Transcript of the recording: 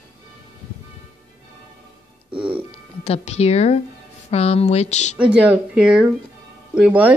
The pier from which. The pier. Wait, what?